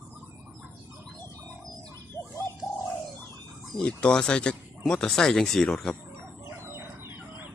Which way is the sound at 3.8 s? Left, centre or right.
Centre.